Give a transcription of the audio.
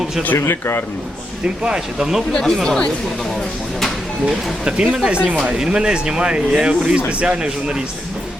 Чи в лікарні. Тим паче, давно б люди вмирали. Так він мене знімає, я його привіз спеціально як журналіст.